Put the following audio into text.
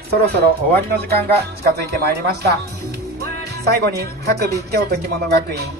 そろそろ終わりの時間が近づいてまいりました。最後に白美京都着物学院。